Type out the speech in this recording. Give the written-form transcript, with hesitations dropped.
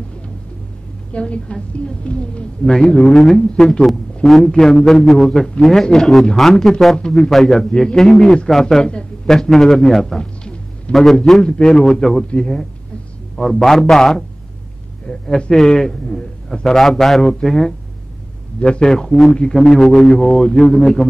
क्या उन्हें खांसी होती है? नहीं, ज़रूरी नहीं, सिर्फ तो खून के अंदर भी हो सकती है, एक रुझान के तौर पर भी पाई जाती है, कहीं भी इसका असर टेस्ट में नजर नहीं आता, मगर जिल्द पेल होती है और बार बार ऐसे असरात ज़ाहिर होते हैं जैसे खून की कमी हो गई हो, जिल्द में कमी।